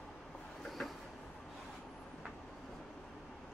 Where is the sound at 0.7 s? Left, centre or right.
Centre.